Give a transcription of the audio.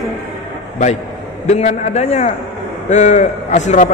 Baik, dengan adanya hasil rapat.